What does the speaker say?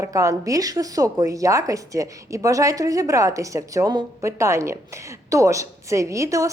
Паркан більш високої якості і бажають розібратися в цьому питанні. Тож, це відео.